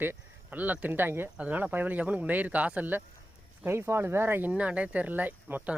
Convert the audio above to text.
நல்லா திண்டாங்க. அதனால பயவலி எவனுக்கு மேயிருக்கு ஆசை இல்லை. ஸ்கைஃபால் வேறு என்னாண்டே தெரில. மொத்தம்.